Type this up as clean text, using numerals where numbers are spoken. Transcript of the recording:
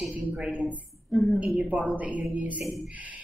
Ingredients in your bottle that you're using.